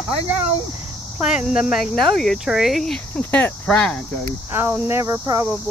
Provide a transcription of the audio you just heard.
Hang on. Planting the magnolia tree that trying to. I'll never probably.